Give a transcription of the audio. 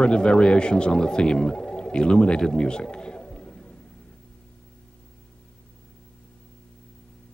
Variations on the theme, Illuminated Music.